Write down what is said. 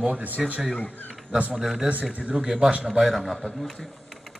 Ovdje sjećaju da smo 92. baš na Bajram napadnuti.